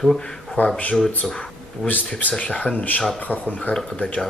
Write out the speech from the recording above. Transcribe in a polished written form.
Хуабжьу цӏыху узытепсэлъыхьын щапхъэ хъунхэр къыдэкӏа.